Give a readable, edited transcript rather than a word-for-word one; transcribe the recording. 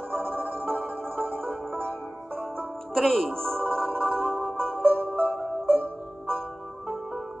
3.